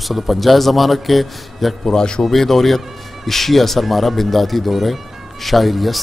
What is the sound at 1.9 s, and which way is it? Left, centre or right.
Speech, left.